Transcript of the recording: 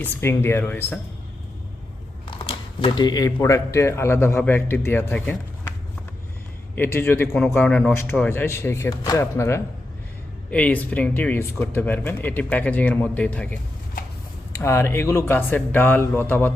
Spring দেওয়া রয়েছে, যেটি এই প্রোডাক্টে আলাদাভাবে একটি দেওয়া থাকে। এটি যদি কোনো কারণে নষ্ট হয়ে যায়, সেই ক্ষেত্রে আপনারা এই স্প্রিংটি ইউজ করতে পারবেন। এটি প্যাকেজিংয়ের মধ্যেই থাকে। আর এগুলো গাছের ডাল, লতা।